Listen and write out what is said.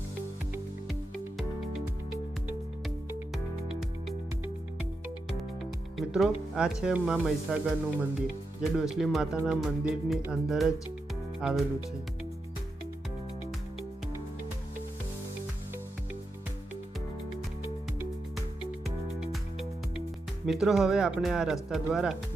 મિત્રો, આ છે મા મહીસાગરનું મંદિર, જે ડોસલી માતાના મંદિરની અંદર જ આવેલું છે. મિત્રો, હવે આપણે આ રસ્તા દ્વારા